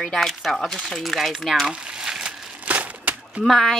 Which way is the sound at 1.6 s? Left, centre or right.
Centre.